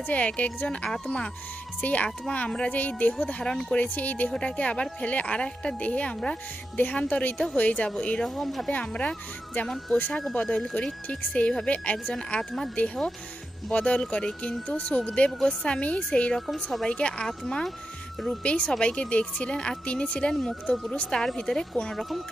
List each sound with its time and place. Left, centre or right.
0.0 s speech: left
0.8 s a woman's voice: centre; by 4.3 s left
4.3 s speech: centre
8.4 s speech: centre
8.6 s a woman's voice: centre
13.7 s a woman's voice: centre